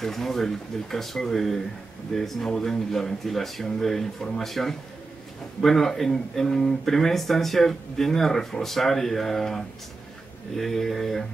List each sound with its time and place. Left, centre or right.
0.0 s speech: centre